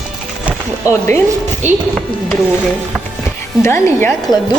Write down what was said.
В один і в другий. Далі я кладу.